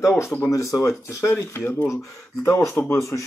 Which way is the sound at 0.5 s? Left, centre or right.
Left.